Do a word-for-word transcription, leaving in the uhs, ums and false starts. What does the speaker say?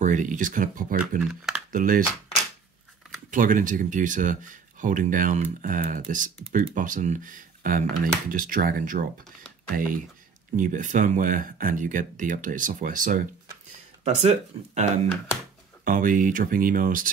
It. You just kind of pop open the lid, plug it into your computer, holding down uh, this boot button, um, and then you can just drag and drop a new bit of firmware and you get the updated software. So that's it. Um, I'll be dropping emails to